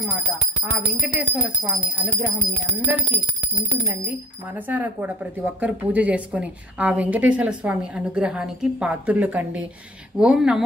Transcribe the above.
మాట. ఆ వెంకటేశ్వర స్వామి అనుగ్రహం మీ అందరికీ ఉంటుందండి. మనసారా కూడా ప్రతి ఒక్కరు పూజ చేసుకుని ఆ వెంకటేశ్వర స్వామి అనుగ్రహానికి పాత్రులు కండి. ఓం నమో.